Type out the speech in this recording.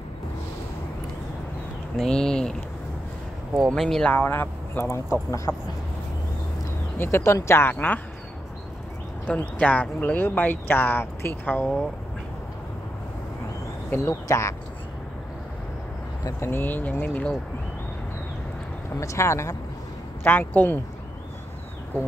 นี่ โอ้ไม่มีราวนะครับระวังตกนะครับ นี่คือต้นจากเนาะ ต้นจากหรือใบจากที่เขา เป็นลูกจาก แต่ตอนนี้ยังไม่มีลูก ธรรมชาตินะครับ กลางกรุง